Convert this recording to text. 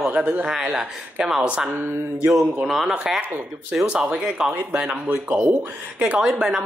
Và cái thứ hai là cái màu xanh dương của nó khác một chút xíu so với cái con XB50 cũ. Cái con XB50.